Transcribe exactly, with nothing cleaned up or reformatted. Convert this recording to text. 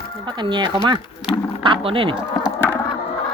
มันพักกันแง่เข้ามา ตับก่อนเด้นี่